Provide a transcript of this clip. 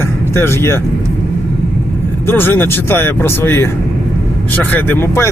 Теж є. Дружина читає про свої шахеди, мопеди.